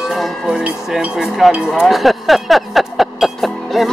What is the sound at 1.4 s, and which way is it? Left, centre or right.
Speech, centre.